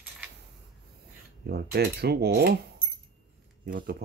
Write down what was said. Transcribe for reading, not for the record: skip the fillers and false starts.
이걸 빼주고 이것도.